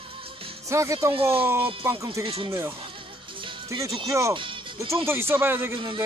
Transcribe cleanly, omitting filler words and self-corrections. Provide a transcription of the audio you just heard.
생각했던 것만큼 되게 좋네요. 되게 좋고요. 좀 더 있어봐야 되겠는데.